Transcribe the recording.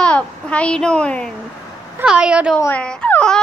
Up? How you doing? How you doing?